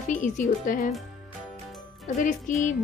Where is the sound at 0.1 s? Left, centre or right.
Left.